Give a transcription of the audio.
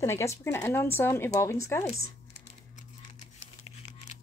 And I guess we're going to end on some Evolving Skies.